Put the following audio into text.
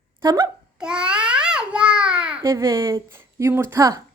Tamam. Evet. Yumurta.